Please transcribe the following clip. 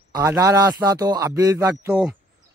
आधा रास्ता तो अभी तक तो।